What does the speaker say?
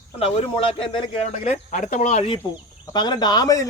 അല്ല, ഒരു മുളകൊക്കെ എന്തെങ്കിലും കേടുണ്ടെങ്കിൽ അടുത്ത മുളക് അഴുകിപ്പോവും. അപ്പൊ അങ്ങനെ ഡാമേജ്.